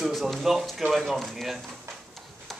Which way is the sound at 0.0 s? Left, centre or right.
Centre.